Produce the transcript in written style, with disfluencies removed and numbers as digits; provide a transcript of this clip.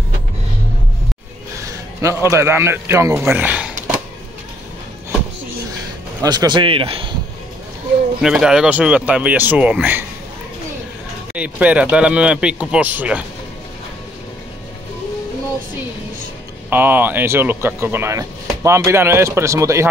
No otetaan nyt jonkun verran. Olisiko siinä? Joo. Ne pitää joko syödä tai viedä Suomeen. Ei perä, täällä myön pikkupossuja. No siis. Aa, ei se ollutkaan kokonainen. Mä oon pitänyt Espanjassa muuten ihan.